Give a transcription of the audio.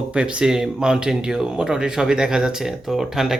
Pepsi, Mountain Dew মোটামুটি সবই দেখা যাচ্ছে। তো ঠান্ডা।